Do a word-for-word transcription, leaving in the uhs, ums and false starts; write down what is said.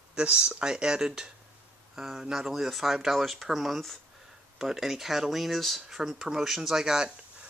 This, I added uh, not only the five dollars per month, but any Catalinas from promotions I got.